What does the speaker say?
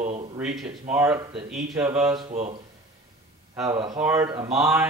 Will reach its mark, that each of us will have a heart, a mind.